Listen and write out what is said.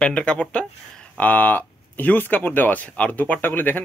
প্যান্টের কাপড়টা হিউজ কাপড় দেওয়া আছে। আর দোপাট্টাগুলি দেখেন।